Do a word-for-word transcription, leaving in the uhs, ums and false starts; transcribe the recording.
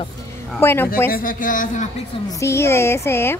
Bueno, pues. ¿De qué que hacen las pizzas? Sí, de ese, ¿eh?